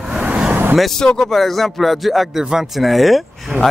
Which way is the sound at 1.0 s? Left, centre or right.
Centre.